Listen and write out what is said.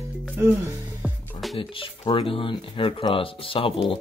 Farfetch, Porygon, Heracross, Sobble,